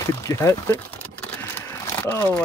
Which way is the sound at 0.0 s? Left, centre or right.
Centre.